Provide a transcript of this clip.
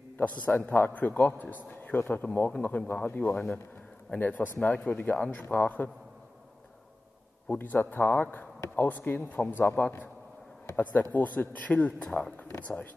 Dass es ein Tag für Gott ist. Ich hörte heute Morgen noch im Radio eine etwas merkwürdige Ansprache, wo dieser Tag, ausgehend vom Sabbat, als der große Chill-Tag bezeichnet.